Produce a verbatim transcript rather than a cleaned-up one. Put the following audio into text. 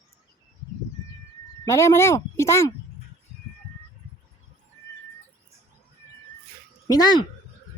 มาเร็วมาเร็วมีตัง มีตัง